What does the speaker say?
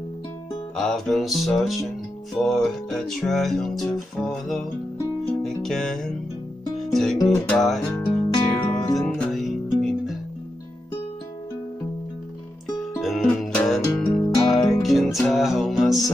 I've been searching for a trail to follow again. Take me back to the night we met, and then I can tell myself.